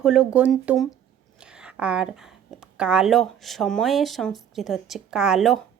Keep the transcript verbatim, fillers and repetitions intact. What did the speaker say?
হলো গন্তুম। আর কাল, সময়ের সংস্কৃত হচ্ছে কাল।